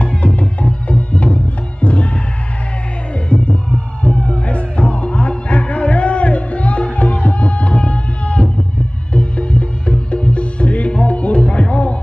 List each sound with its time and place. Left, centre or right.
0.0 s music: left
3.4 s a sound: left
4.5 s music: left